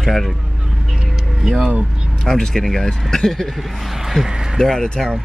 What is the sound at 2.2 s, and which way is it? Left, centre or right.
Speech, centre.